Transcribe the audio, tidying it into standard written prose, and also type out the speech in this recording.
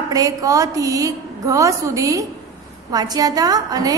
આપણે ક થી ઘ સુધી વાંચ્યા હતા અને.